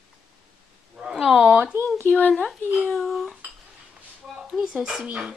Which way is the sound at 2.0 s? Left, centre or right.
Left.